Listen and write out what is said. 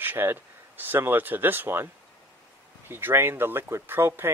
Head, similar to this one. He drained the liquid propane.